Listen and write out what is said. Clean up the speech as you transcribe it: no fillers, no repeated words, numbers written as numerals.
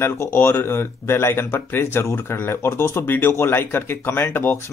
को और bell icon पर प्रेस जरूर कर ले। और दोस्तों वीडियो को लाइक करके कमेंट बॉक्स।